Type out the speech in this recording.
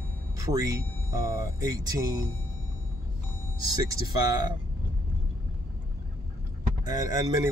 Pre 1865, and many